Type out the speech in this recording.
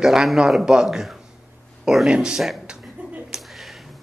That I'm not a bug or an insect.